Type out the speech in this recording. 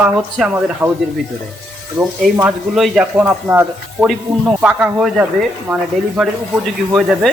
হচ্ছে আমাদের হাউজের ভিতরে। এবং এই মাছগুলোই যখন আপনার পরিপূর্ণ পাকা হয়ে যাবে, মানে ডেলিভারির উপযোগী হয়ে যাবে,